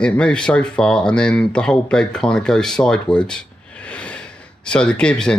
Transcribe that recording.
It moves so far and then the whole bed kind of goes sideways. So the gibs